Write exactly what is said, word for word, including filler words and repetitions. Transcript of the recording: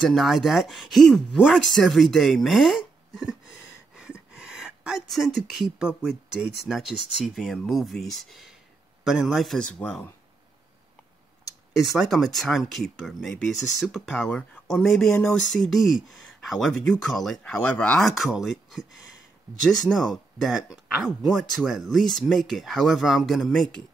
deny that. He works every day, man. I tend to keep up with dates, not just T V and movies, but in life as well. It's like I'm a timekeeper. Maybe it's a superpower, or maybe an O C D. However you call it, however I call it. Just know that I want to at least make it however I'm gonna make it.